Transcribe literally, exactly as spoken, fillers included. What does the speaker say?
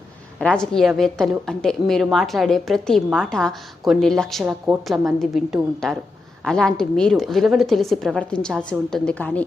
రాజకీయవేత్తలు అంటే మీరు మాట్లాడే ప్రతి మాట కొన్ని లక్షల కోట్ల మంది వింటూ ఉంటారు. అలాంటి మీరు విలువలు తెలిసి ప్రవర్తించాల్సి ఉంటుంది. కానీ.